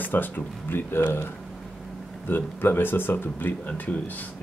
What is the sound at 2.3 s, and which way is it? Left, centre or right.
Speech, left.